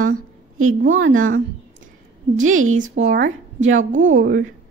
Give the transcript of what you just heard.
Iguana. J is for jaguar.